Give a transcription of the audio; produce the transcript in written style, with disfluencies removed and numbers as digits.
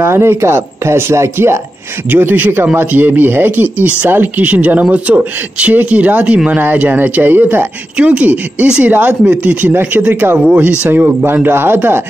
मनाने का फैसला किया। ज्योतिषी का मत यह भी है कि इस साल कृष्ण जन्मोत्सव 6 की रात ही मनाया जाना चाहिए था, क्योंकि इसी रात में तिथि नक्षत्र का वो ही संयोग बन रहा था।